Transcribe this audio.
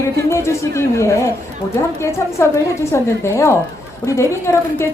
빛내주시기 위해 모두 함께 참석을 해주셨는데요. 우리 내빈 여러분께.